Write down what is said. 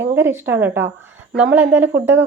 ഭയങ്കര ഇഷ്ടമാണ് കേട്ടോ. നമ്മളെന്തായാലും ഫുഡൊക്കെ.